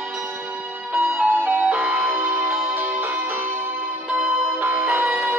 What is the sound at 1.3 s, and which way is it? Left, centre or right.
Music, right.